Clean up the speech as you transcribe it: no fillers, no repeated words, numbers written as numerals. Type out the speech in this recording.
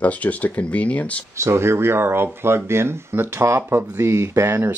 That's just a convenience. So here we are all plugged in. On the top of the banner